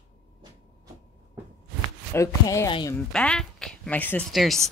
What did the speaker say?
Okay, I am back. My sister's